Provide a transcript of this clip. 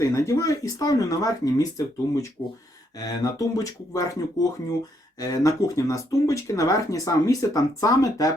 Надіваю і ставлю на верхнє місце в тумбочку, на тумбочку в верхню кухню. На кухні в нас тумбочки, на верхнє саме місце, там саме тепле.